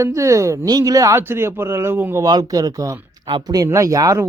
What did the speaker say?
நீங்களே ஆச்சரியப்படுற அளவுக்கு உங்கள் வாழ்க்கை இருக்கும் அப்படின்லாம் யாரும்.